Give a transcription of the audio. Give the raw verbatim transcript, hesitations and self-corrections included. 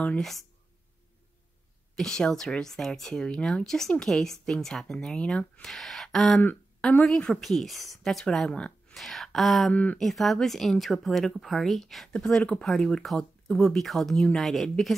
Shelters there too, you know, just in case things happen there, you know. Um, I'm working for peace. That's what I want. Um, if I was into a political party, the political party would call will be called United, because